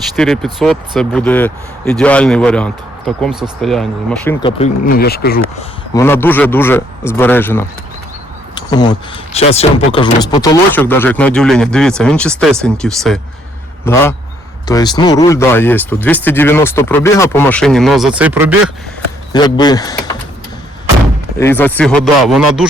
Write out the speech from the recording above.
4500 це буде ідеальний варіант в такому состоянии. Машинка, ну, я ж кажу, вона дуже-дуже збережена. От. Зараз я вам покажу. Ось потолочок, даже як на удивление, дивіться, він чистесенький все. Да? То есть, ну, руль, да, є тут. 290 пробіга по машині, але за цей пробіг, якби і за ці года, вона дуже.